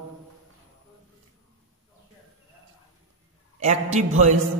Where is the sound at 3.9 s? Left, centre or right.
Right.